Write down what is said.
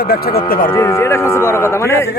ব্যবসা করতে পারবে। জি, এটা সবচেয়ে বড় কথা, মানে।